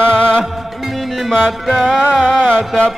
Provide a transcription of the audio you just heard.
Μηνύματα τα.